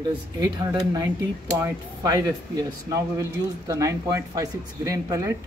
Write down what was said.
It is 890.5 FPS. Now we will use the 9.56 grain pellet.